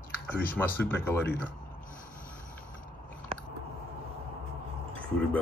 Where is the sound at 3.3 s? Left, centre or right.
Right.